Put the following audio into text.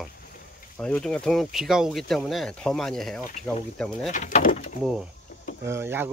요즘 같은 경우는 비가 오기 때문에 더 많이 해요. 비가 오기 때문에 뭐 약.